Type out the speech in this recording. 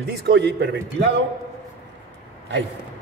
El disco ya hiperventilado. Ahí.